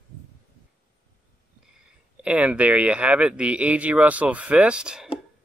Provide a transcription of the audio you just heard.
And there you have it, the A.G. Russell Fist.